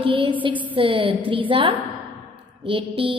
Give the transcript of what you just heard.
देखिए 6 3 ज़ा 18।